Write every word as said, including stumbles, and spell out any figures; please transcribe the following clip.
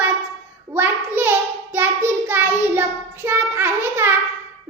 वाच वाचले त्यातील काही लक्षात आहे का?